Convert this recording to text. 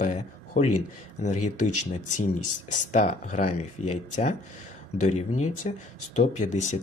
П, холін. Енергетична цінність 100 грамів яйця дорівнюється 150.